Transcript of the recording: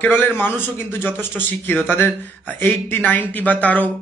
কেরলের মানুষও কিন্তু যথেষ্ট শিক্ষিত, তাদের 80-90 বা তারও।